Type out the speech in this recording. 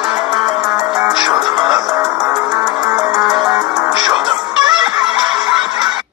Show them love. Show them.